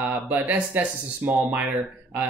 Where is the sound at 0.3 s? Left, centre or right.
Right.